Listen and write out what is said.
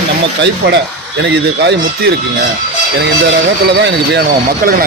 நம்ம கைப்பட எனக்கு இது காய் முத்தி இருக்குங்க, எனக்கு இந்த ரகத்தில் தான் எனக்கு வேணும், மக்களுக்கு நான்.